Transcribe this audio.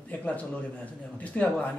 एक्ला चलो रे भनेको छ नि। अब त्यस्तै अब हामी।